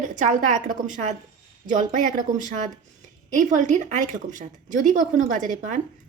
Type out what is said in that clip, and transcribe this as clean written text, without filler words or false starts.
চালতা একরকম স্বাদ, জলপাই একরকম স্বাদ, এই ফলটির আরেক রকম স্বাদ। যদি কখনো বাজারে পান।